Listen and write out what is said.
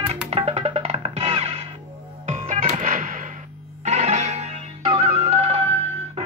(no speech)